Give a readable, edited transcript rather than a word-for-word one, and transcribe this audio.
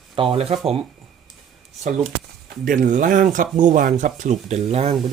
ต่อเลยครับผม สรุปเด่นล่างครับเมื่อวานครับสรุปเด่นล่าง